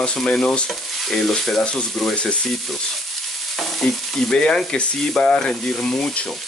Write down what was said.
Más o menos los pedazos gruesecitos. Y vean que sí va a rendir mucho.